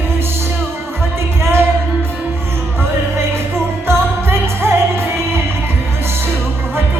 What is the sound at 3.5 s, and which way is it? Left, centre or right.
Music, right.